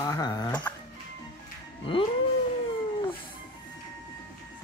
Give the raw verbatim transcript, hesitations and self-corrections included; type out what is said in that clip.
Hả? Ừ.